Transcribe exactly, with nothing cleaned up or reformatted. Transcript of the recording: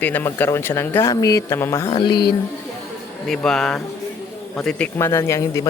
Na magkaroon siya ng gamit, na mamahalin, 'di ba? Matitikman na niya ang hindi.